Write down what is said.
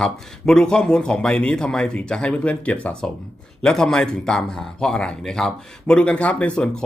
มาดูข้อมูลของใบนี้ทำไมถึงจะให้เพื่อนๆเก็บสะสม แล้วทำไมถึงตามหาเพราะอะไรนะครับ มาดูกันครับในส่วน